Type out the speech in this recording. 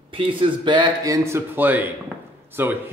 Pieces back into play. So.